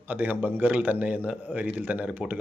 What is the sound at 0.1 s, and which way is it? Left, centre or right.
Speech, right.